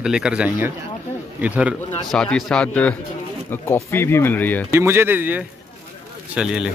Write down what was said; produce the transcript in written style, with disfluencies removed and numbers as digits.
लेकर जाएंगे। इधर साथ ही साथ कॉफ़ी भी मिल रही है। ये मुझे दे दीजिए। चलिए ले।